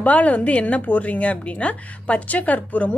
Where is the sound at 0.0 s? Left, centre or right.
Left.